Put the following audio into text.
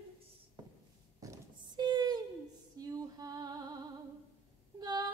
Since you have gone.